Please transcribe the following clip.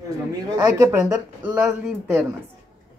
Hay que prender las linternas.